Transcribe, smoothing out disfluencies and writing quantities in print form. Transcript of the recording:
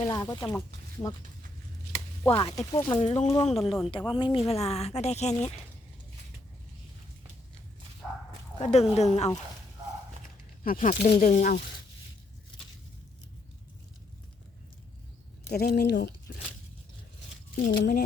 ลาก็จะมา กวาดไอ้พวกมันร่วงๆหล่นๆแต่ว่าไม่มีเวลาก็ได้แค่นี้ ก็ดึงดึงเอา หักหักดึงดึงเอา จะได้ไม่รก นี่เราไม่ได้